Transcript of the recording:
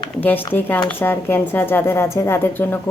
Gastric ulcer, cancer যাদের আছে তাদের জন্য।